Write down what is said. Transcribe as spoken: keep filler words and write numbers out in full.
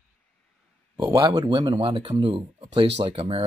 But why would women want to come to a place like America?